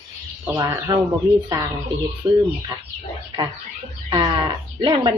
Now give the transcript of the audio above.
เพราะว่าเฮาบ่มีช่างไปเฮ็ดฟืมค่ะ ค่ะ แรงบัน